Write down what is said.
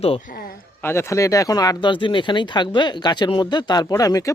তো? হ্যাঁ। আচ্ছা, তাহলে এটা এখন 8-10 দিন এখানেই থাকবে গাছের মধ্যে, তারপরে আমি একে।